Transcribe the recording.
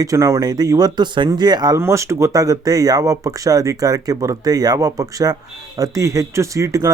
ಚುನಾವಣೆ ಇದೆ. ಇವತ್ತು ಸಂಜೆ ಆಲ್ಮೋಸ್ಟ್ ಗೊತ್ತಾಗುತ್ತೆ ಯಾವ ಪಕ್ಷ ಅಧಿಕಾರಕ್ಕೆ ಬರುತ್ತೆ, ಯಾವ ಪಕ್ಷ ಅತಿ ಹೆಚ್ಚು ಸೀಟ್ಗಳ.